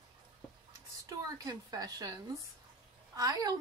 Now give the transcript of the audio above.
Store confessions. I